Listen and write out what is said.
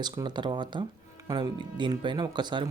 వేసుకున్న తర్వాత మనం దీనిపైన ఒక్కసారి.